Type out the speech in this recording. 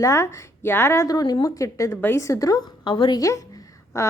ಯಾರಾದರೂ ನಿಮಗೆ ಕೆಟ್ಟದ್ದು ಬಯಸಿದ್ರು ಅವರಿಗೆ.